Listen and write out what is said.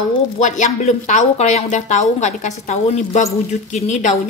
Buat yang belum tahu, kalau yang udah tahu nggak dikasih tahu nih bagujut gini daunnya.